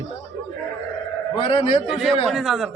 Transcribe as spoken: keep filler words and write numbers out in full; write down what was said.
बरं, ने तू शेळ्या.